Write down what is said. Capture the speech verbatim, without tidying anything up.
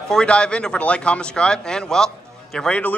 Before we dive in, don't forget to like, comment, subscribe, and well, get ready to lose.